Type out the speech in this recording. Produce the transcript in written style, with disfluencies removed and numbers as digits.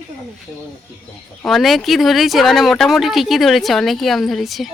অনেকই ধরেছে, মানে মোটামুটি ঠিকই ধরেছে, অনেকই আম ধরেছে।